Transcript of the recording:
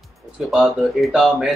उसके बाद एटा।